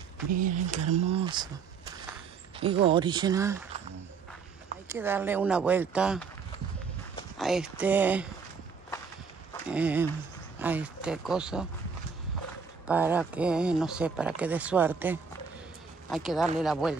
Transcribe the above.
Miren qué hermoso. Digo, original. Hay que darle una vuelta a este coso para que, no sé, para que dé suerte. Hay que darle la vuelta.